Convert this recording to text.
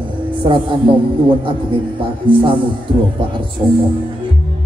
Serat Anom nyuwun agunging Pak Samudra Pak Arsana.